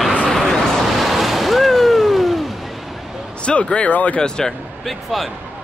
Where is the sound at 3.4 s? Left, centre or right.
Left.